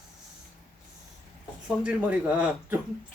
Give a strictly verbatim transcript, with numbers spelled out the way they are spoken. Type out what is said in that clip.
성질머리가 좀.